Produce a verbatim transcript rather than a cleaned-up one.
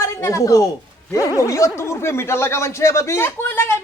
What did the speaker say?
ও হে নইয় তোর pay metre লাগা মানছে ভাবি। কই লাগাই?